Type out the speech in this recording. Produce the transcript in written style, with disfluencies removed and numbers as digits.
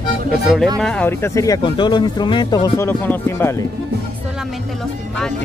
El problema ahorita sería con todos los instrumentos o solo con los timbales. Solamente los timbales.